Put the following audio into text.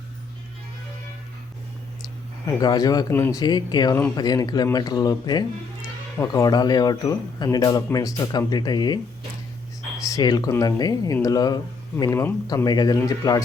గాజువాక నుంచి కేవలం 15 కిలోమీటర్ల లోపే ఒక వడా లేఅవుట్ అన్ని డెవలప్మెంట్స్తో కంప్లీట్ అయ్యి సేల్కుందండి. ఇందులో మినిమం 90 గజాల నుంచి ప్లాట్స్.